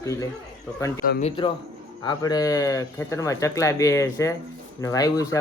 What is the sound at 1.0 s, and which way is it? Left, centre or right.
Speech, left.